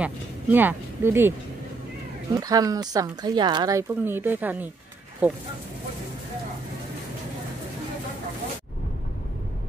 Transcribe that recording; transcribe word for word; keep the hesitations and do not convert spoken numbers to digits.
เนี่ยดูดิ ทำสังขยาอะไรพวกนี้ด้วยค่ะนี่หก